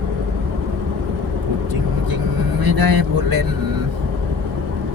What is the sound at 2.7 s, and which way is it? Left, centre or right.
Speech, right.